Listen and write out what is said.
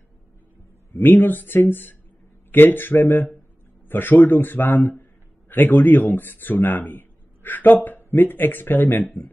Minuszins, Geldschwemme, Verschuldungswahn, Regulierungstsunami. Stopp mit Experimenten.